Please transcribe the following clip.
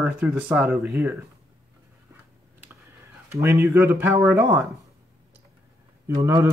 Through the side over here. When you go to power it on, you'll notice